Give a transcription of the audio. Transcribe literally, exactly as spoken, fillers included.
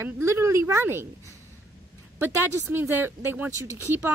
I'm literally running. But that just means that they want you to keep on.